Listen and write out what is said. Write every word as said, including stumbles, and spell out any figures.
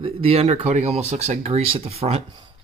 The, the undercoating almost looks like grease at the front.